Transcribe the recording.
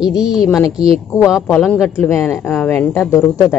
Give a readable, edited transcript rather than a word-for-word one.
ఇది మనకి ఎక్కువ పొలం గట్లు వెంట దొరుకుతుంది.